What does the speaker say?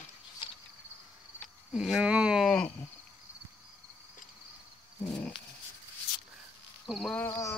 No.